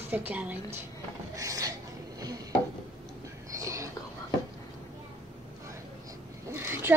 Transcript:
The challenge.